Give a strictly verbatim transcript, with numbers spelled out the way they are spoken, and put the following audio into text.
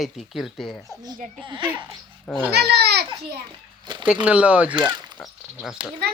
ती किरते टेक्नॉलॉजी असं.